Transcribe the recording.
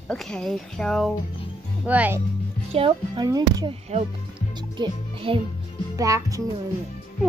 Okay, so what? So I need your help to get him back to normal.